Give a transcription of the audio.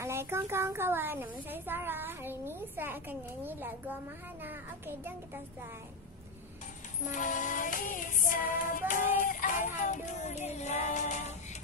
Assalamualaikum kawan-kawan, nama saya Sarah. Hari ini saya akan nyanyi lagu Amahana. Okey, jom kita start. Mari sebut Alhamdulillah.